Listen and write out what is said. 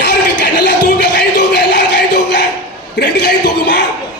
யாருக்கு நல்லா தூங்க, கை தூங்க, எல்லாரும் கை தூங்க, ரெண்டு கை தூக்குமா?